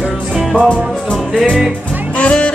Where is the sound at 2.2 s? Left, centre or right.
Left.